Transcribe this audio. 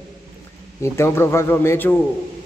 Então provavelmente o